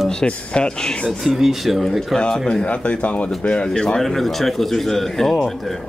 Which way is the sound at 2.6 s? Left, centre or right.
Left.